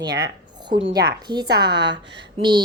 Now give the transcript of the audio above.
เนี้ยคุณอยากที่จะมี